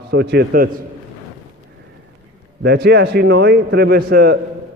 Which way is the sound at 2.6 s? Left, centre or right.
Right.